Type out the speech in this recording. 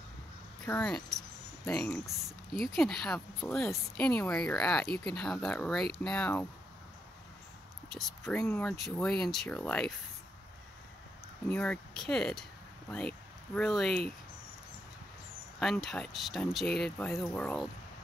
current things. You can have bliss anywhere you're at. You can have that right now. Just bring more joy into your life. When you were a kid, like really untouched, unjaded by the world.